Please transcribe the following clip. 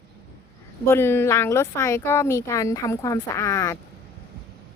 บนรางรถไฟก็มีการทำความสะอาด